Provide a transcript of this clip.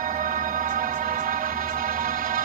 (no speech)